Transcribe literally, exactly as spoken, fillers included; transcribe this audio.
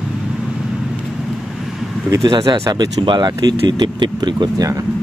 Begitu saja, sampai jumpa lagi di tip-tip berikutnya.